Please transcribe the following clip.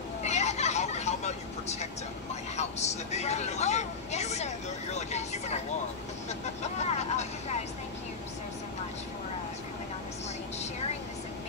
Yeah. How about you protect my house? Right. You're like Oh, yes, sir. You're like a human alarm. Yeah. Oh, you guys, thank you so, so much for coming on this morning and sharing this amazing.